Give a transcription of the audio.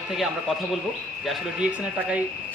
থেকে আমরা কথা বলবো যে আসলে ডিএক্সএনের টাকায়।